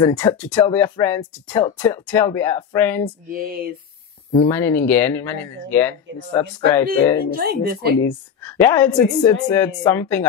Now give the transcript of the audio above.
And to tell their friends, to tell their friends. Yes. Nimane ningene, nimane ningene, But subscribe, we're enjoying this, eh? Nisikhulise. Yeah, it's something.